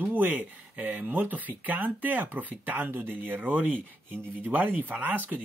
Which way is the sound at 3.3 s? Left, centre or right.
Right.